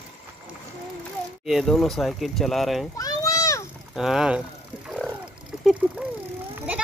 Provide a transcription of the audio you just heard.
ये दोनों साइकिल चला रहे हैं। हाँ।